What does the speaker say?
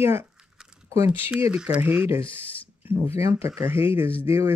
E a quantia de carreiras, 90 carreiras, deu